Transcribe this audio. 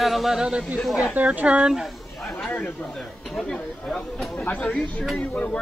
Gotta let other people get their turn. I hired him from there. I said, are you sure you want to work?